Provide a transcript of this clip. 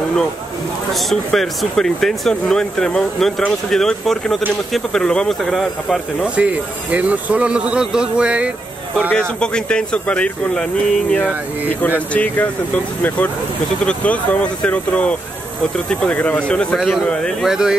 Uno súper, súper intenso. No entramos el día de hoy porque no tenemos tiempo, pero lo vamos a grabar aparte, ¿no? Sí, solo nosotros dos voy a ir. Porque es un poco intenso para ir con la niña y con las chicas, entonces mejor nosotros dos vamos a hacer otro tipo de grabaciones aquí en Nueva Delhi. Puedo ir.